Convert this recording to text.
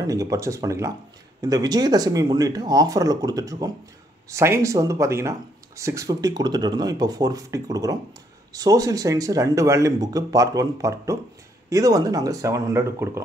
நீங்கள் பர்ச்சேஸ் பண்ணிக்கலாம். இந்த விஜயதசமி முன்னிட்டு ஆஃபரில் கொடுத்துட்ருக்கோம். சயின்ஸ் வந்து பார்த்திங்கன்னா 650 கொடுத்துட்டு இருந்தோம், இப்போ 450 கொடுக்குறோம். Social science 2 volume book, part 1 part 2, இது வந்து நாங்கள் 700 கொடுக்குறோம்.